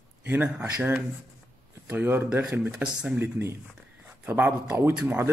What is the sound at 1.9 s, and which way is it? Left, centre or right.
Speech, right.